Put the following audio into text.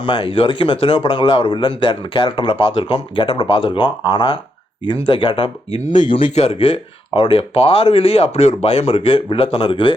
நம்ம இது வரைக்கும் எத்தனையோ படங்களில் அவர் வில்லன் கேரக்டரில் பார்த்துருக்கோம், கெட்டப்பில் பார்த்துருக்கோம். ஆனால் இந்த கெட்டப் இன்னும் யூனிக்காக இருக்குது. அவருடைய பார்வையிலேயே அப்படி ஒரு பயம் இருக்குது, வில்லத்தனம் இருக்குது.